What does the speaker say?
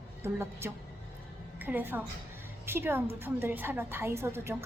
놀랍죠? 그래서 필요한 물품들을 사러 다이소도 좀.